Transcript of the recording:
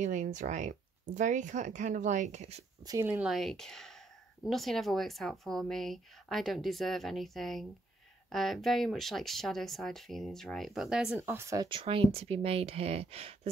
Feelings, right? Very kind of like feeling like nothing ever works out for me. I don't deserve anything. Very much like shadow side feelings, right? But there's an offer trying to be made here.